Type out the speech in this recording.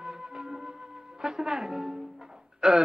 What's the matter?